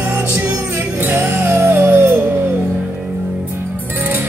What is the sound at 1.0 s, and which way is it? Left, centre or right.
Music, right.